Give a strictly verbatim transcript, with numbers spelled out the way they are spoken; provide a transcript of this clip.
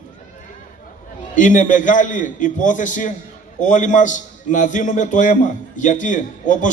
Είναι μεγάλη υπόθεση όλοι μας να δίνουμε το αίμα. Γιατί όπως